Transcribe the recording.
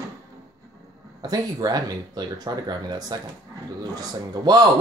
I think he grabbed me, like, or tried to grab me that second. Just a second ago. Whoa!